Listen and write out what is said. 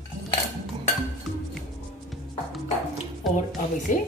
और अब इसे